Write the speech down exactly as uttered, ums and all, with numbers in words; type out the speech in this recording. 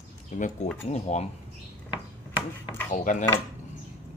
ใบมะกรูดนี่หอม เข้ากันนะครับ